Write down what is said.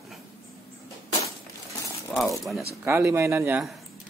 Wow, banyak sekali mainannya.